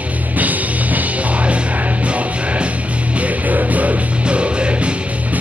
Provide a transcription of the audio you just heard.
(no speech)